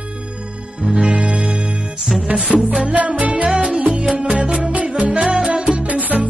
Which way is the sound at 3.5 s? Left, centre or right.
Right.